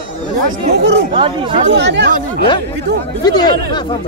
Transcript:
Fite.